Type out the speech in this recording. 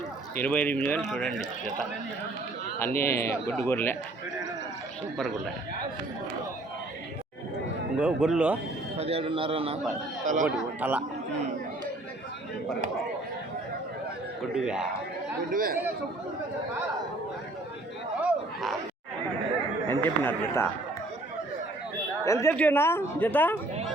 28,000 చూడండి జత. అన్నీ గుడ్డు గొర్రెలే, సూపర్ గొర్రె. ఇంకో గొర్రెలు. 17.5 అన్న. ఒకటి తల. సూపర్ గుడ్డువే. గుడ్డువే. ఎంత చెప్పినారు జత? ఎంత చెప్తున్నా జత?